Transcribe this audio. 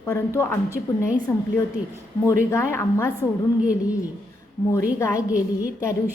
परंतु आमची पुण्याई संपली होती. मोरी गाय आम्हा सोडून गेली. मोरी गाय गेली त्या दिवशी.